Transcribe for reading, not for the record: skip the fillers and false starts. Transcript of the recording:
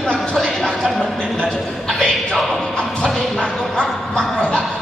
Chawlehnak kan hman men lai cu a mei cu an chawlehnak zong ah hmang hlah.